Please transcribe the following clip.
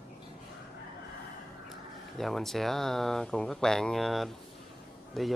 Giờ mình sẽ cùng các bạn đi vô.